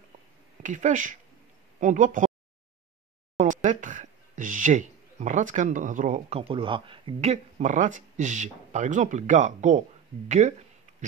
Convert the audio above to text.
كيفاش on doit prononcer lettre G؟ مرات كنهضروا كنقولوها ج، مرات j. Par exemple ga, go, g.